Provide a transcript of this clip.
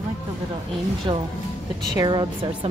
I like the little angel, the cherubs or some.